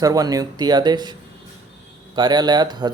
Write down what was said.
सर्व नियुक्ती आदेश कार्यालयात.